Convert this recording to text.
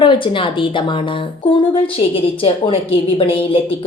പ്രവചനാതീതമാണ്. കൂണുകൾ ശേഖരിച്ച് ഉണക്കി വിപണിയിലെത്തിക്കും.